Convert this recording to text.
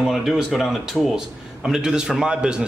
I want to do is go down to tools. I'm going to do this for my business.